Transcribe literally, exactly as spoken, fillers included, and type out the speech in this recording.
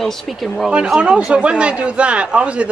Speaking roles. And, and also, when like that. they do that, obviously.